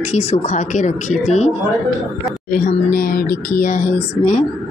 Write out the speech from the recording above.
थी सुखा के रखी थी, ये हमने ऐड किया है इसमें।